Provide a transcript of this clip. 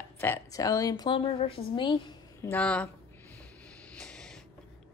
Fat Italian Plumber versus me? Nah.